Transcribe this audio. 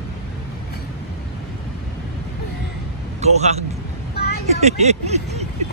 Cô Hân.